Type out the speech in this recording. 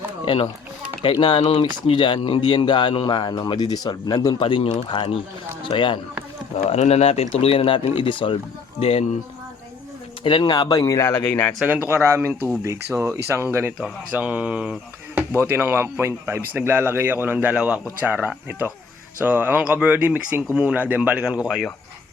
Ayan o. Kahit na anong mix nyo dyan, hindi yan gaanong madidisolve. Nandun pa din yung honey. So ayan. So, ano na natin, tuluyan na natin i-dissolve. Then, ilan nga ba yung nilalagay natin? Sa ganito karaming tubig, so isang ganito, isang bote ng 1.5, is naglalagay ako ng dalawang kutsara nito. So, mga ka-birdie, mixing ko muna, then balikan ko kayo.